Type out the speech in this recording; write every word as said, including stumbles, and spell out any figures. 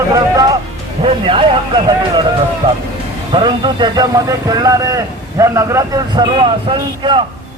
ग्रंथ हे न्याय हक्कासाठी लढत असतात, परंतु त्याच्यामध्ये खेळणारे ह्या नगरातील सर्व असंख्य.